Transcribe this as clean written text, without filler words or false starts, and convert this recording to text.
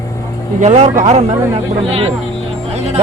ಈಗ ಎಲ್ಲರಿಗೂ ಆರ ಮೇಲೆ ಹಾಕ್ಬಿಡೋಣ.